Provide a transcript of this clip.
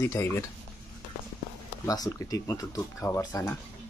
টাইপের বাছুরকে ঠিক মতো দুধ খাওয়াবার চায় না।